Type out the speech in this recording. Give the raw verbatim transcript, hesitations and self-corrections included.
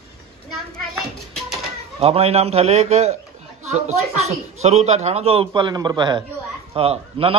अपना इनाम ठा ले एक सरूता ठाना जो पहले नंबर पे है। हाँ ना ना।